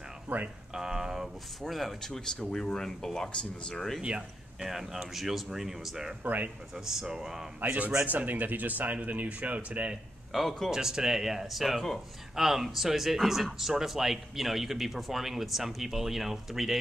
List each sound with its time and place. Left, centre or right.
0.3 s speech: right
0.7 s a sound: centre
1.6 s speech: centre
2.0 s speech: centre
3.3 s speech: left
4.6 s speech: centre
6.2 s speech: right
6.7 s speech: centre
8.0 s speech: right
10.3 s speech: centre
10.7 s speech: centre
12.4 s speech: centre